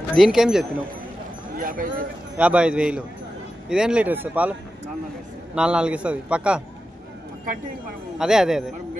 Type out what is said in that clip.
దీనికేం చెప్పినావు? 55,000. ఇదేం లీటర్ ఇస్తుంది పాలు? 4-4 ఇస్తుంది పక్కా. అదే అదే అదే.